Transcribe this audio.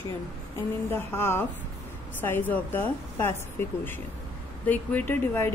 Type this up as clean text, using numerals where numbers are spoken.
And in the half size of the Pacific Ocean. The equator divided.